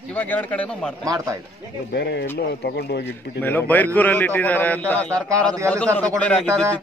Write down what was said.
ಇವಾಗ ಎರಡು ಕಡೆನೂ ಮಾಡ್ತಾ ಇದೆ. ಬೇರೆ ಎಲ್ಲೋ ತಗೊಂಡು ಹೋಗಿ ಇಟ್ಬಿಟ್ಟಿದ್ದಾರೆ. ಬೈರ್ಕೂರಲ್ಲಿ ಇಟ್ಟಿದ್ದಾರೆ ಅಂತ. ಸರ್ಕಾರದ ಎಲ್ಲಿ ಸರ್ ತಗೊಂಡು ಇಟ್ಟಾರೆ?